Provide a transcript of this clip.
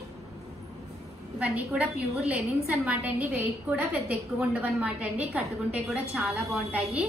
ఇవన్నీ కూడా pure linens అనమాట అండి. వెయిట్ కూడా పెద్ద ఎక్కువ ఉండవు అనమాట అండి. కట్టుకుంటే కూడా చాలా బాగుంటాయి.